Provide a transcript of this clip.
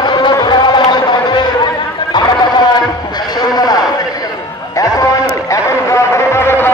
আমরা কথা শুনবো না। এখন এখন।